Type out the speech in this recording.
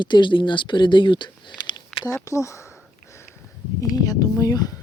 Тиждень нас передають тепло. І я думаю,